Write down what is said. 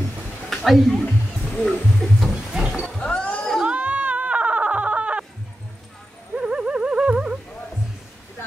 ไป